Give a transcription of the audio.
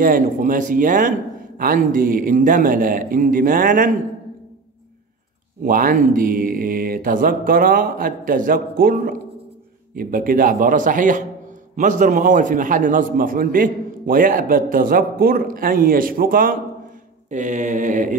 خماسيان، عندي اندمل اندمالا، وعندي تذكر التذكر، يبقى كده عبارة صحيحة. مصدر مؤول في محل نصب مفعول به، ويأبى التذكر أن يشفق.